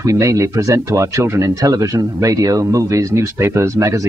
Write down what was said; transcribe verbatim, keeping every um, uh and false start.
We mainly present to our children in television, radio, movies, newspapers, magazines.